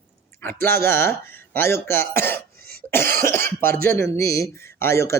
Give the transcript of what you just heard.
అట్లాగా ఆ యొక్క పర్జనుని ఆ యొక్క.